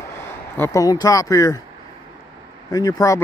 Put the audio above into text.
Up on top here, and you're probably